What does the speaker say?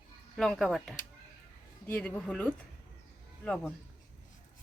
লঙ্কা বাটা, দিয়ে দেবো হলুদ, লবণ।